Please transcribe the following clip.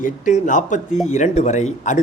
8:42 வரை.